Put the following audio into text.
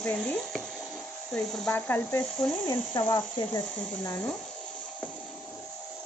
అయిపోయింది. సో ఇప్పుడు బాగా కలిపేసుకొని నేను స్టవ్ ఆఫ్ చేసేసుకుంటున్నాను.